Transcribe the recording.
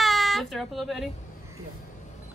Lift her up a little bit, Eddie. Yeah.